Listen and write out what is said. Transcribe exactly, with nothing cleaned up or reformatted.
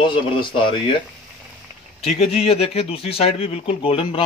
बहुत ज़बरदस्त आ रही है। ठीक है जी, ये देखें दूसरी साइड भी बिल्कुल गोल्डन ब्राउन।